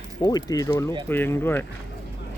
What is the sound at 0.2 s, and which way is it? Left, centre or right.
Speech, centre.